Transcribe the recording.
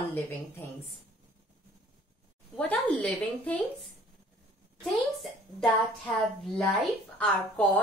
Living things. What are living things? Things that have life are called